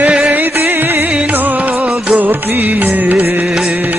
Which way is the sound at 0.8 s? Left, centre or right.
Right.